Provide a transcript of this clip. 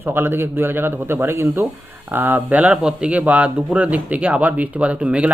সকালের দিকে দু এক জায়গাতে হতে পারে, কিন্তু বেলার পর থেকে বা দুপুরের দিক থেকে আবার বৃষ্টিপাত একটু মেঘলা।